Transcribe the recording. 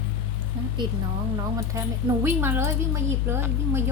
นะติดน้องน้องมันแทบไม่หนูวิ่งมาเลย วิ่งมาหยิบเลย วิ่งมาย